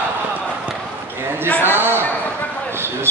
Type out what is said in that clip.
ケンジさん、